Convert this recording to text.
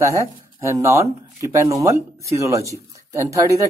है non treponemal serology. And third is.